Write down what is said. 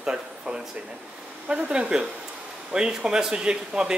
Tá falando isso aí, né? Mas é tranquilo. Hoje a gente começa o dia aqui com a